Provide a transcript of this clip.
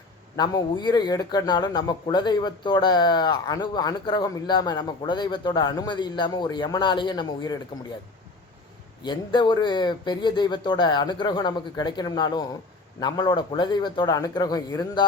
நம்ம உயிரை எடுக்கணுனாலும் நம்ம குலதெய்வத்தோட அனுக்கிரகம் இல்லாமல், நம்ம குலதெய்வத்தோட அனுமதி இல்லாமல் ஒரு யமனாலேயே நம்ம உயிரை எடுக்க முடியாது. எந்த ஒரு பெரிய தெய்வத்தோட அனுக்கிரகம் நமக்கு கிடைக்கணும்னாலும் நம்மளோட குலதெய்வத்தோட அனுக்கிரகம் இருந்தால்.